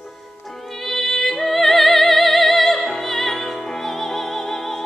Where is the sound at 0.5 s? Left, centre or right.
Centre.